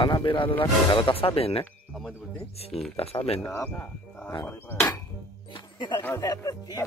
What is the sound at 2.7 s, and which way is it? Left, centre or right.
Speech, centre.